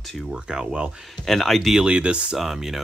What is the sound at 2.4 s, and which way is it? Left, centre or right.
Speech, centre.